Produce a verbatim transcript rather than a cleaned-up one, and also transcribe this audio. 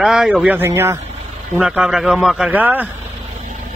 Y os voy a enseñar una cabra que vamos a cargar.